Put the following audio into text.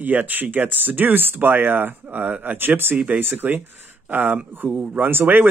Yet she gets seduced by a gypsy, basically, who runs away with